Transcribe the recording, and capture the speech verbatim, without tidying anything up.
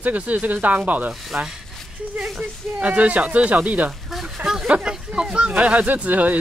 这个是这个是大亨堡的，来，谢谢谢谢。啊，这是小这是小弟的，好棒。还有还有这纸盒也。